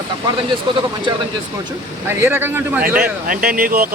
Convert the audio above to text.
తప్పు అర్థం చేసుకోవచ్చు, ఒక మంచి అర్థం చేసుకోవచ్చు. ఆయన ఏ రకంగా అంటే మనకు తెలియదు కదా. అంటే నీకు ఒక